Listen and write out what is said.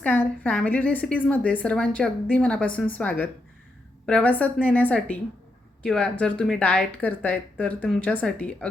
नमस्कार, फॅमिली रेसिपीजमध्ये सर्वांचे अगदी मनापासून स्वागत. प्रवासात नेण्यासाठी किंवा जर तुम्ही डाएट करतायत तर तुमच्यासाठी.